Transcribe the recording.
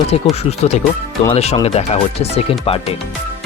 থেকো, সুস্থ থেকো। তোমাদের সঙ্গে দেখা হচ্ছে সেকেন্ড পার্টে।